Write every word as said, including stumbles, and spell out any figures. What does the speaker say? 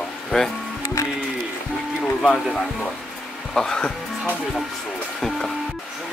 왜? 여기 우리끼리 올 만한 데는 아닌 것 같아. 아. 사람들이 다 무서워. 그니까.